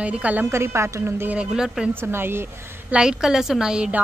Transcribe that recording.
ఇది కలంకరీ ప్యాటర్న్ ఉంది, regular prints ఉన్నాయి, లైట్ కలర్స్ ఉన్నాయి.